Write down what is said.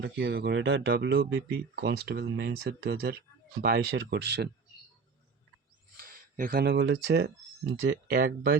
আমরা কীভাবে করবো? এটা WBP constable মেন্সের 2022-এর কোশ্চেন। এখানে বলেছে যে 1 বাই